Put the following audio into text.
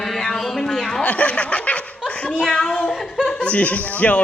เหนียว มันเหนียว เหนียว สีเขียว